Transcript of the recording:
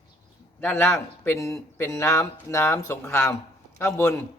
ด้านล่างเป็นน้ำสงคราม ข้างบน